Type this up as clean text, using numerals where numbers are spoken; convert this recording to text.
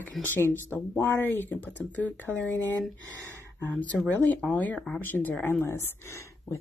You can change the water, you can put some food coloring in. So really all your options are endless with.